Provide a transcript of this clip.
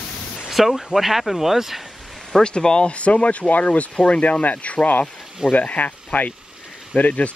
So what happened was, first of all, so much water was pouring down that trough or that half pipe that it just